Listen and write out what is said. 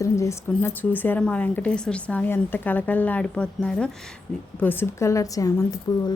చేసుకుంటున్నా. చూసారా మా వెంకటేశ్వర స్వామి ఎంత కళకళలాడిపోతున్నాడో. పసుపు కలర్ చామంతి పువ్వులు.